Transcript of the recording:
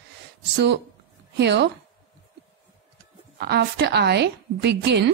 So here after I begin.